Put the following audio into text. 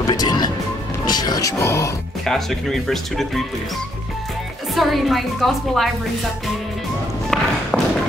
Forbidden Church Ball. Cassia, can you read verse 2 to 3, please? Sorry, my gospel library's updating.